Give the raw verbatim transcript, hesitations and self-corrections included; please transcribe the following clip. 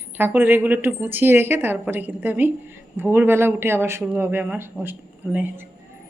ঠাকুরের এগুলো একটু গুছিয়ে রেখে তারপরে কিন্তু আমি ভোরবেলা উঠে আবার শুরু হবে আমার মানে।